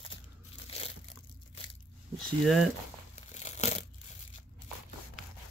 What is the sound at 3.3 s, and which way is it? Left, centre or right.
Crumpling, left.